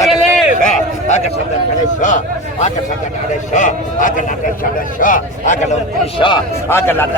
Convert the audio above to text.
2700, 2800, 2800, 2800, 2900, 2800।